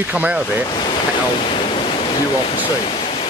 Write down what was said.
You come out of it how you are perceived.